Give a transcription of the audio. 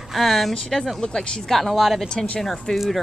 She doesn't look like she's gotten a lot of attention or food or